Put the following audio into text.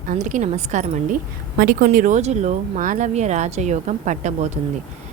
అందరికీ నమస్కారం అండి. మరికొన్ని రోజుల్లో మాలవ్య రాజయోగం పట్టబోతుంది.